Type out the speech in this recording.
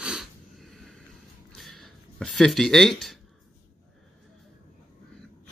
A 58.